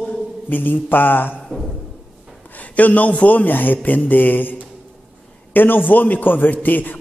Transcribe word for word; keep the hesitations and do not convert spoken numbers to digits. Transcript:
Me limpar. Eu não vou me arrepender. Eu não vou me converter.